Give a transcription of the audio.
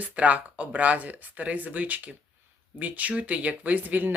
Страх, образи, старі звички. Відчуйте, як ви звільняєтеся.